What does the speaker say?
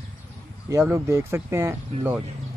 ये आप लोग देख सकते हैं। लो जी।